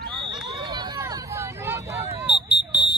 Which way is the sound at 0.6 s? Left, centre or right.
Centre.